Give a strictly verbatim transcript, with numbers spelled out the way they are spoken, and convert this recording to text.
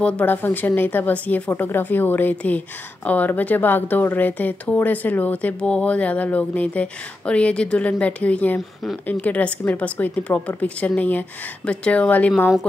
बहुत बड़ा फंक्शन नहीं था, बस ये फ़ोटोग्राफी हो रही थी और बच्चे भाग दौड़ रहे थे। थोड़े से लोग थे, बहुत ज़्यादा लोग नहीं थे। और ये जी दुल्हन बैठी हुई हैं, इनके ड्रेस की मेरे पास कोई इतनी प्रॉपर पिक्चर नहीं है। बच्चों वाली माओ को।